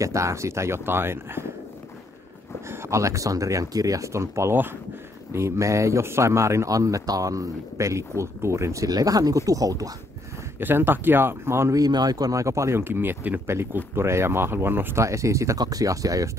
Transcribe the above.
Itketään sitä jotain Aleksandrian kirjaston paloa, niin me jossain määrin annetaan pelikulttuurin silleen vähän niin kuin tuhoutua. Ja sen takia mä oon viime aikoina aika paljonkin miettinyt pelikulttuureja ja mä haluan nostaa esiin siitä kaksi asiaa, joista